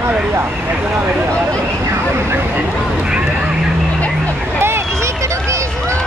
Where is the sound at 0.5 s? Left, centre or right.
Right.